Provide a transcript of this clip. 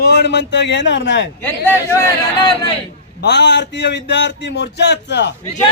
कोण म्हणतं घेणार नाही? घेतल्याशिवाय राहणार नाही. भारतीय विद्यार्थी मोर्चाचा.